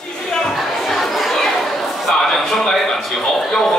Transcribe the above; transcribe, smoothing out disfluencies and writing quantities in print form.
大将生来胆气豪，吆喝。